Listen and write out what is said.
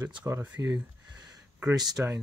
It's got a few grease stains.